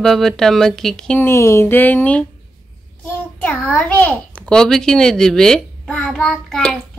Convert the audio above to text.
বাবাটা আমাকে কিনে দেয়নি। কিনতে হবে। কবে কিনে দিবে? বাবা কালকে।